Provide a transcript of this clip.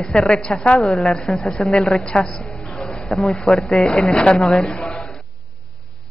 Ser rechazado, la sensación del rechazo está muy fuerte en esta novela.